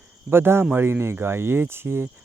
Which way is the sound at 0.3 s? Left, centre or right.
Right.